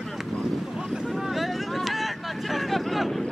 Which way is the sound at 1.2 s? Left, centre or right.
Centre.